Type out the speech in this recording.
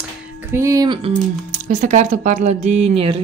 Qui questa carta parla di nervi.